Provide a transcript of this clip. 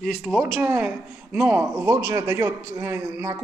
Есть лоджия, но лоджия дает на